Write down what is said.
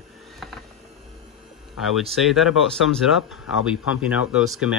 I would say that about sums it up. I'll be pumping out those schematics.